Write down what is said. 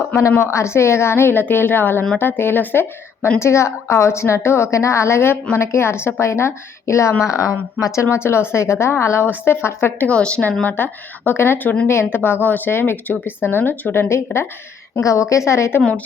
మనము అరిసె వేయగానే ఇలా తేలి రావాలన్నమాట. తేలి వస్తే మంచిగా వచ్చినట్టు, ఓకేనా. అలాగే మనకి అరిసె పైన ఇలా మచ్చలు మచ్చలు వస్తాయి కదా, అలా వస్తే పర్ఫెక్ట్గా వచ్చిందనమాట, ఓకేనా. చూడండి ఎంత బాగా వచ్చాయో మీకు చూపిస్తున్నాను చూడండి. ఇక్కడ ఇంకా ఒకేసారి అయితే 3.